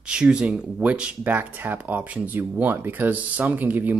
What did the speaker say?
choosing which backtap options you want, because some can give you